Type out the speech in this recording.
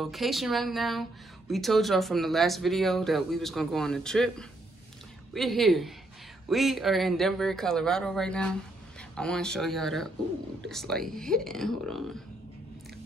Location right now. We told y'all from the last video that we was gonna go on a trip. We're here. We are in Denver, Colorado right now. I want to show y'all that. Ooh, this light hitting. Hold on.